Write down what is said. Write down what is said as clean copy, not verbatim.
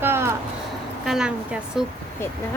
ก็ กำลังจะซุปเห็ดนะคะ